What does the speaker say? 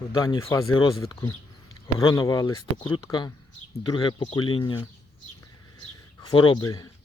В даній фазі розвитку гронова листокрутка, друге покоління, хвороби.